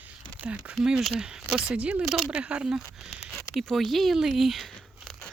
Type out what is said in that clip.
Так, ми вже посиділи добре, гарно, і поїли, і